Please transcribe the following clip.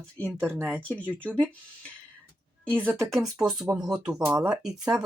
В інтернеті, в Ютубі. І за таким способом готувала. І це